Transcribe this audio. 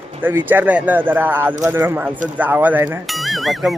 तर विचार नाही ना, जरा आजूबाजूला माणसांचा आवाज आहे ना, तर पटकन.